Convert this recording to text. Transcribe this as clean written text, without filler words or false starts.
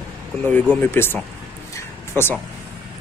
كنا ويقومي piston. Façon.